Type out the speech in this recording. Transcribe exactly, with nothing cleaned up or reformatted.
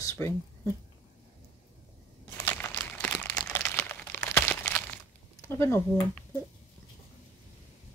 Spring. Have another one.